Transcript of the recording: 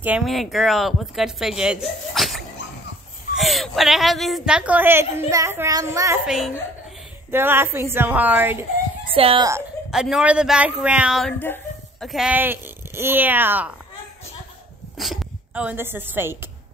Scamming a girl with good fidgets. But I have these knuckleheads in the background laughing. They're laughing so hard. So ignore the background. Okay? Yeah. Oh, and this is fake.